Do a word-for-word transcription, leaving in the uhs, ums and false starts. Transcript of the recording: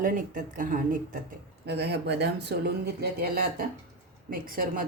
निघतात का? हां, निघतात ते. बघा, ह्या बदाम सोलून घेतल्यात, याला आता मिक्सरमध्ये.